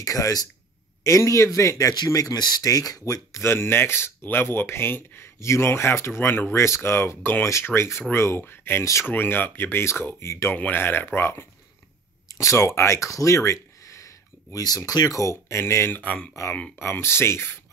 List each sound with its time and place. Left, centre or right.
0.0 s speech: left
3.1 s speech: left
12.3 s speech: left
16.0 s speech: centre